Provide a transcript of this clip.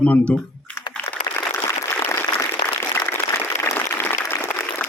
मंतोम।